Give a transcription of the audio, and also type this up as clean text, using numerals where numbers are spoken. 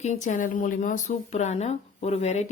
Cooking channel மூலிமா சூப்பரான ஒரு வெரைட்டி.